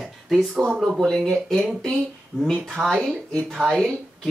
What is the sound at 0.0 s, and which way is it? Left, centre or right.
Speech, centre.